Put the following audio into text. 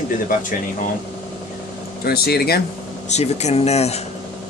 Do the battery any harm. Do you want to see it again? See if it can.